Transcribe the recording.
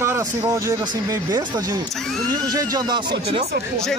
Cara assim, igual o Diego, assim, meio besta, de o jeito de andar assim, entendeu?